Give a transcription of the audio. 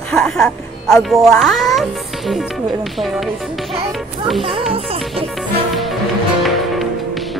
A blast! It's putting a funny one. He says, hey, bye.